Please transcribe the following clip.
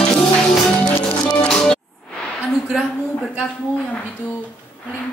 Anugerah-Mu, berkat-Mu yang begitu melimpah.